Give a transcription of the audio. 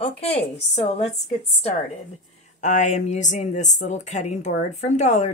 Okay, so let's get started. I am using this little cutting board from Dollar